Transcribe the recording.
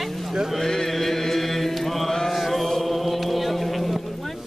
Wake my soul.